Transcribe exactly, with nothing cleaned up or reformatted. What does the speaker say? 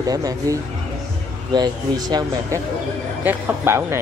Để mà ghi về vì sao mà các các pháp bảo này.